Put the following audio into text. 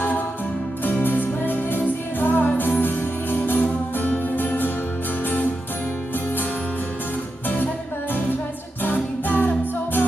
'Cause when things get hard, you can lean on me. Everybody tries to tell me that I'm so